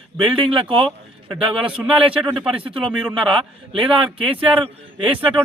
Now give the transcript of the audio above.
బిల్డింగ్లకు వాళ్ళ సున్నాలు వేసేటువంటి పరిస్థితిలో మీరున్నారా? లేదా కేసీఆర్ వేసినటువంటి